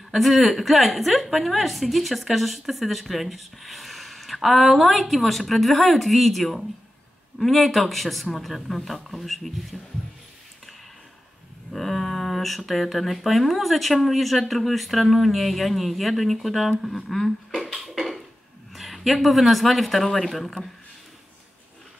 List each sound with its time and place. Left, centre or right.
0.1 s speech: centre
11.7 s speech: centre
17.9 s a sound: centre
18.8 s speech: centre